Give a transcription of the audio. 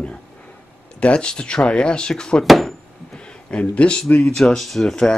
That's the Triassic footprint. And this leads us to the fact.